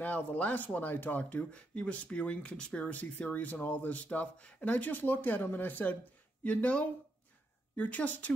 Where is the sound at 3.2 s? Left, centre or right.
Left.